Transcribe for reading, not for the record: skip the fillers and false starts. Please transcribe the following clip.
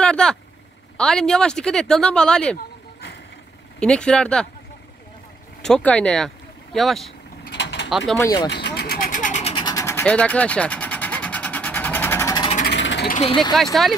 Firarda. Alim yavaş, dikkat et. Dalından bağlı Alim. İnek firarda. Çok kaynaya. Yavaş. Abi aman yavaş. Evet arkadaşlar. Gitti inek kaçtı Alim.